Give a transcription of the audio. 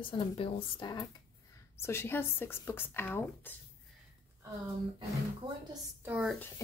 This in a bill stack. So she has 6 books out. And I'm going to start.